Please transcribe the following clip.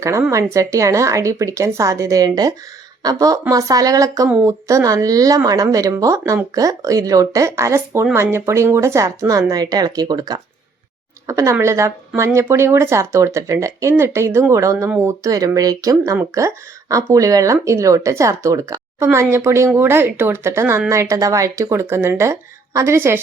മൺചട്ടിയാണ്, അടി പിടിക്കാൻ സാധ്യതയുണ്ട്. അപ്പോൾ മസാലകളൊക്കെ മൂത്ത് നല്ല മണം വരുമ്പോൾ നമുക്ക് ഇതിലോട്ട് അര സ്പൂൺ മഞ്ഞൾപ്പൊടിയും കൂടെ ചേർത്ത് നന്നായിട്ട് ഇളക്കി കൊടുക്കാം. അപ്പം നമ്മളിതാ മഞ്ഞൾപ്പൊടിയും കൂടെ ചേർത്ത് കൊടുത്തിട്ടുണ്ട്. എന്നിട്ട് ഇതും കൂടെ ഒന്ന് മൂത്ത് വരുമ്പോഴേക്കും നമുക്ക് ആ പുളിവെള്ളം ഇതിലോട്ട് ചേർത്ത് കൊടുക്കാം. അപ്പം മഞ്ഞൾപ്പൊടിയും കൂടെ ഇട്ട് കൊടുത്തിട്ട് നന്നായിട്ട് അതാ വഴറ്റി കൊടുക്കുന്നുണ്ട്. അതിനുശേഷം